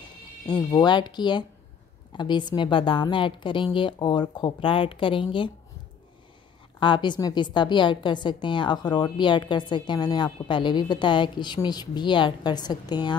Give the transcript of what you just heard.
वो ऐड किया है। अब इसमें बादाम ऐड करेंगे और खोपरा ऐड करेंगे। आप इसमें पिस्ता भी ऐड कर सकते हैं, अखरोट भी ऐड कर सकते हैं, मैंने आपको पहले भी बताया, किशमिश भी ऐड कर सकते हैं।